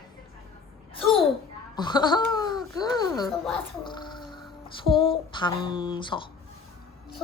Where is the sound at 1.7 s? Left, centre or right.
Centre.